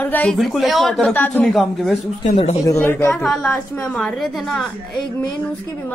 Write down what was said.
तो बिल्कुल ऐसा होता है कुछ नहीं काम के, वैसे उसके अंदर डाल देता था। लड़का था लास्ट में मार रहे थे ना, एक मेन उसकी भी।